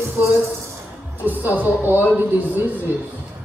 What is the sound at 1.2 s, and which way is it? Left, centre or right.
A woman's voice, right.